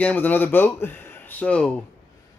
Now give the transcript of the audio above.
Again with another boat. So